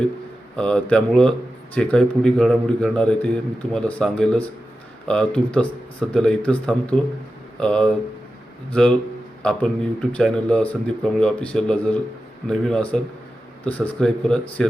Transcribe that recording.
त्यामुळं जे काही पुढे घडामोडी घडणार आहे ते मी तुम्हाला सांगेलच. तूर्तास सध्याला इथंच थांबतो. जर आपण यूट्यूब चॅनलला संदीप कांबळे ऑफिशियलला जर नवीन असाल तर सबस्क्राईब करा, शेअर.